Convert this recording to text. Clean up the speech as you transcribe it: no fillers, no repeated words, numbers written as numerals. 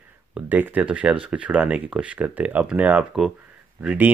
वो देखते तो शायद उसको छुड़ाने की कोशिश करते, अपने आप को रिडीम।